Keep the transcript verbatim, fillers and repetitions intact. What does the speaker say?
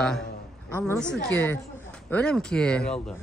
Allah nasıl ki? Öyle mi ki? Herhalde.